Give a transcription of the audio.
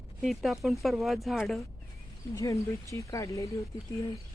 इथं आपण परवा झाडं झेंडूची काढलेली होती, ती.